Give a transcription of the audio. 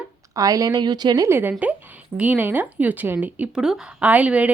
Oil అయినా use చేయండి, లేదంటే గీనైనా యూజ్ చేయండి. ఇప్పుడు ఆయిల్ వేడి.